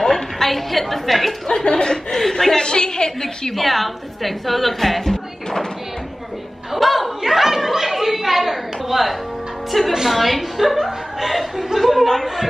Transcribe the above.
I hit the thing. Like she hit the cue ball. Yeah, with the stick, so it was okay. Oh, yeah! I do better. What? To the 9. To the 9.